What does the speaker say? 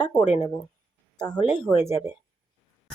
করে নেব, তাহলেই হয়ে যাবে।